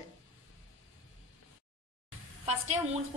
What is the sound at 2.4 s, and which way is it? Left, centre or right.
Speech, centre.